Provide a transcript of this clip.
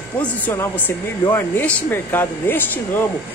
Posicionar você melhor neste mercado, neste ramo.